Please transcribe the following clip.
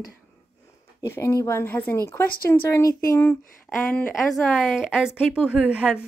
If anyone has any questions or anything, and as people who have